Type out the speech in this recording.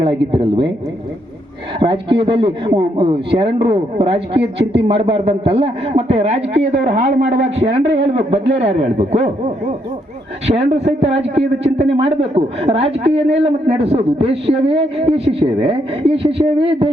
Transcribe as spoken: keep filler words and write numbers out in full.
ಆಗಿದ್ರಲ್ವೇ? ರಾಜಕೀಯದಲ್ಲಿ ಶರಣರು ರಾಜಕೀಯದ ಚಿಂತೆ ಮಾಡಬಾರ್ದಂತಲ್ಲ, ಮತ್ತೆ ರಾಜಕೀಯದವ್ರು ಹಾಳು ಮಾಡುವಾಗ ಶರಣರೇ ಹೇಳ್ಬೇಕು, ಬದ್ಲೇರು ಯಾರು ಹೇಳ್ಬೇಕು? ಶರಣರು ಸಹಿತ ರಾಜಕೀಯದ ಚಿಂತನೆ ಮಾಡಬೇಕು. ರಾಜಕೀಯನೇ ಇಲ್ಲ ಮತ್ತೆ ನಡೆಸೋದು. ದೇಶವೇ ಈಶ ಸೇವೆ, ಈಶ ಸೇವೆ.